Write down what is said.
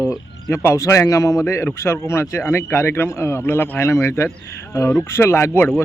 या पावसाळी हंगामामध्ये वृक्षारोपणाचे अनेक कार्यक्रम आपल्याला पाहायला मिळत आहेत. वृक्ष लागवड व